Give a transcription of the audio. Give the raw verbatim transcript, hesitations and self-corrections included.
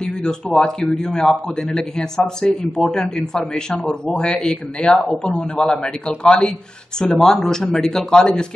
TV. दोस्तों, आज की वीडियो में आपको देने लगे हैं सबसे इंपॉर्टेंट इन्फॉर्मेशन और वो है एक नया ओपन होने वाला मेडिकल कॉलेज, सुलेमान रोशन मेडिकल कॉलेज। इसके।